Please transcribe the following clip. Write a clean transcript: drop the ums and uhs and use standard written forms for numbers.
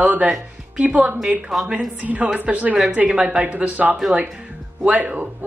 That people have made comments, you know, especially when I've taken my bike to the shop, they're like, what